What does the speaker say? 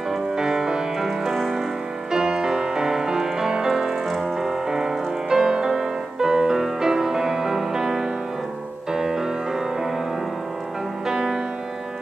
(no speech)